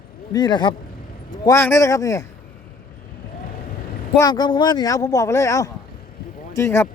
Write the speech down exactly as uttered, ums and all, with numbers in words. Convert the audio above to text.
นี่แหละครับ กว้างได้นะครับเนี่ยกว้างก็ประมาณนี้เอาผมบอกไปเลยเอาจริงครับ